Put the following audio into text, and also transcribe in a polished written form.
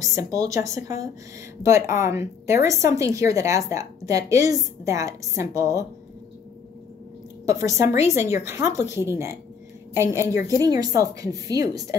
Simple, Jessyka. But there is something here that is that simple. But for some reason, you're complicating it and you're getting yourself confused.